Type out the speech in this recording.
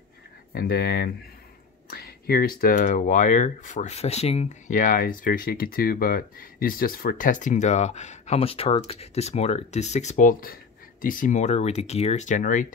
And then here's the wire for fishing. Yeah, it's very shaky too, but it's just for testing the how much torque this motor, this 6-bolt DC motor with the gears generate.